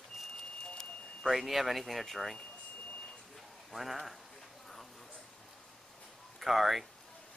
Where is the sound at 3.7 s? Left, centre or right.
Centre.